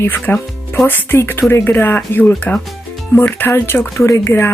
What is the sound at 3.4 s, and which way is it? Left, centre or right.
Speech, left.